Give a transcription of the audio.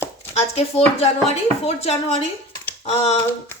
আজকে 4 জানুয়ারি, 4 জানুয়ারি।